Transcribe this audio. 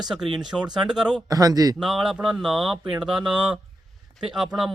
Screen shot send کرو۔ ہاں جی۔ نال اپنا ناں، پنڈ دا ناں تے اپنا۔